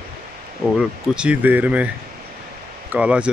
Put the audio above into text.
और कुछ ही देर में काला।